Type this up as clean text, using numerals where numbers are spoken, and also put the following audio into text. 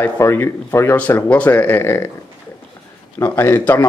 For yourself was a turning